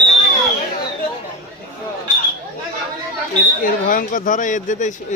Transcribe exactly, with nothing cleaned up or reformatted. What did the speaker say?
এর এর ভয়ঙ্কর ধরা, এর যেতে।